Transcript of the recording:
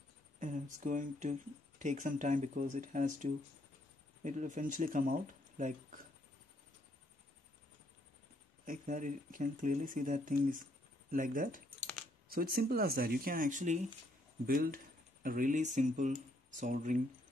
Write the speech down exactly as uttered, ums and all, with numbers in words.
And it's going to take some time because it has to, it will eventually come out like, like that. You can clearly see that thing is like that. So it's simple as that. You can actually build a really simple soldering.